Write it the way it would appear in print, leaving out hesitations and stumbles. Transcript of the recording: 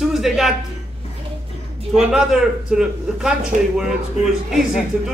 Soon as they got to the country where it was easy to do.